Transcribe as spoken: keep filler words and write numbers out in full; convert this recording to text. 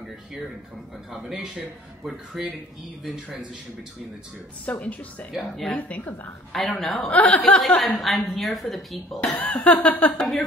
Under here in, com- in combination would create an even transition between the two. So interesting. Yeah. Yeah. What do you think of that? I don't know. I feel like I'm I'm here for the people. I'm here.